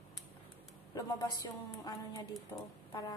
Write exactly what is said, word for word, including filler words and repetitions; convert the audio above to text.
Lumabas yung ano niya dito para.